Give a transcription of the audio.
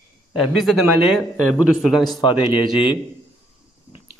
Biz də deməli bu düsturdan istifadə eləyəcəyik.